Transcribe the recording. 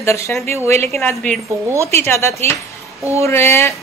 दर्शन भी हुए, लेकिन आज भीड़ बहुत ही ज़्यादा थी और।